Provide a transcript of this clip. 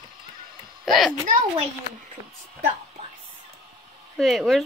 There's no way you could stop us. Wait, where's